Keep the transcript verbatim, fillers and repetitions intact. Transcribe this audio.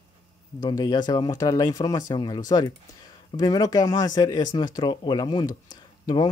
donde ya se va a mostrar la información al usuario. Lo primero que vamos a hacer es nuestro hola mundo. Nos vamos.